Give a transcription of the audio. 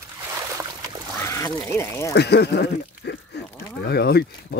À, nó nhảy nè. Trời ơi.